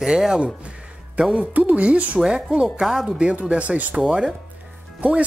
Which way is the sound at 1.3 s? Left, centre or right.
Right.